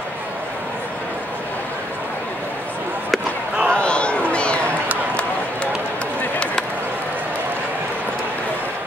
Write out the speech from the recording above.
Oh, man.